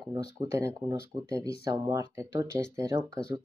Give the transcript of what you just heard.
Cunoscute, necunoscute, vii sau moarte, tot ce este rău căzut.